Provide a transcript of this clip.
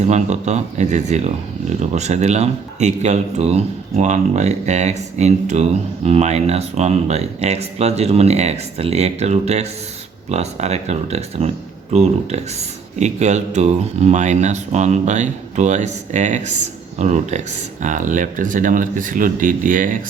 মান কত? এই যে জিরো, জিরো বসাই দিলাম, equal to one by x into minus one by x plus zero মানে এক্স। তাহলে একটা root x plus আর একটা রুট এক্স, তার মানে two root x equal to minus one by twice x root x। R left hand সাইডে আমাদের কি ছিল? D dx.